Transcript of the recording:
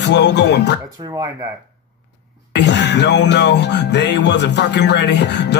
Flow going. Let's rewind that. No, no, they wasn't fucking ready.